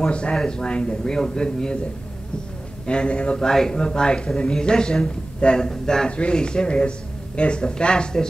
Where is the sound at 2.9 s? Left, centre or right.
Centre.